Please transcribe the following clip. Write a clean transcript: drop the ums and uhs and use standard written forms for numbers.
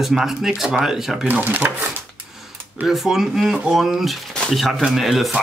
Das macht nichts, weil ich habe hier noch einen Topf gefunden und ich habe ja eine